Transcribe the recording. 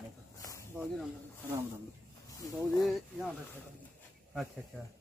बाबू जी राम राम। राम राम। बाबू जी, यहाँ बैठे थे। अच्छा, अच्छा।